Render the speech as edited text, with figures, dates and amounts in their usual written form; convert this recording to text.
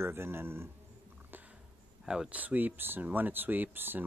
Driven and how it sweeps and when it sweeps and